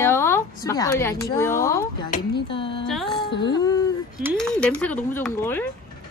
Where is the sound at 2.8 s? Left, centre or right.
Centre.